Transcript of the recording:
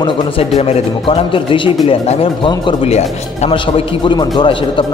মনে কোনো সাইডে মেরে দেবো, কারণ আমি তো দেশি প্লেয়ার না, আমি ভয়ঙ্কর প্লেয়ার। আমার সবাই কী পরিমাণ ডরায় সেটা তো আপনারা।